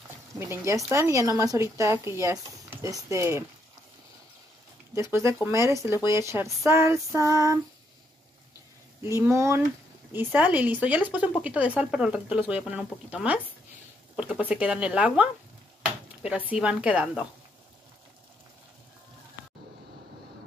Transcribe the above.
Miren, ya están. Y ya nomás ahorita que ya es, después de comer, les voy a echar salsa, limón y sal y listo. Ya les puse un poquito de sal, pero al ratito les voy a poner un poquito más, porque pues se quedan en el agua, pero así van quedando.